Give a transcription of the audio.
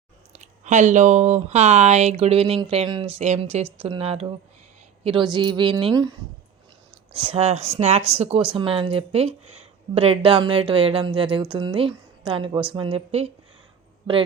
Hello, hi, good evening friends. ఏం చేస్తున్నారు? ఈరోజు ఈవినింగ్ స్నాక్స్ కోసం అని చెప్పి బ్రెడ్ ఆమ్లెట్ వేయడం జరుగుతుంది. దానికోసం అని చెప్పి బ్రెడ్.